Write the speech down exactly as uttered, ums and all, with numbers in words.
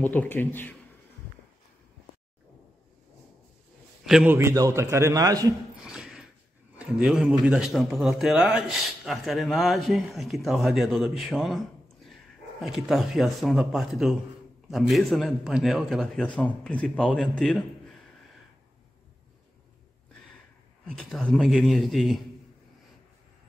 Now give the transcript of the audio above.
Motor quente. Removida a outra carenagem, entendeu? Removida as tampas laterais, a carenagem. Aqui tá o radiador da bichona. Aqui tá a fiação da parte do, da mesa, né? Do painel, aquela fiação principal dianteira. Aqui tá as mangueirinhas de